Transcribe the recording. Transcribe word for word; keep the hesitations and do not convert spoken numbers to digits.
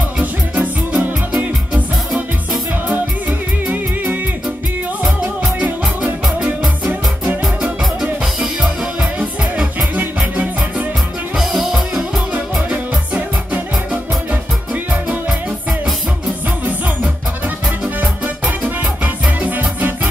Žene su mladi, samo nek su zdravi. Joj, lule moje, od sela te nema bolje. Joj, lulece, čiti na djece. Joj, lule moje, od sela te nema bolje. Joj, lulece, zum, zum, zum.